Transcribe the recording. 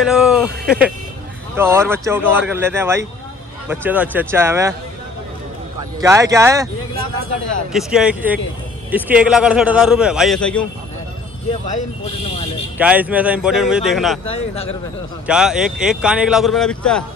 Hello. तो और बच्चों को कवर कर लेते हैं भाई, बच्चे तो अच्छे अच्छे आए हुए हैं। क्या है, क्या है? किसके? एक इसके 1,68,000 रुपये। भाई ऐसा क्यों? ये भाई इम्पोर्टेंट माल है। क्या है इसमें ऐसा इम्पोर्टेंट, मुझे देखना। 1 लाख रुपए का। क्या एक कान 1 लाख रुपए का बिकता है?